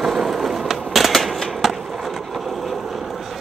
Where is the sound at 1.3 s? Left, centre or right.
Centre.